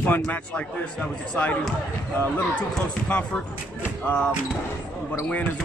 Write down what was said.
Fun match like this, that was exciting. A little too close to comfort, but a win is a